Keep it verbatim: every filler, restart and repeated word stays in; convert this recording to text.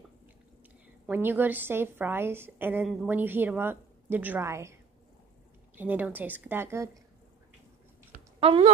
When you go to save fries, and then when you heat them up, they're dry. And they don't taste that good. Oh, no.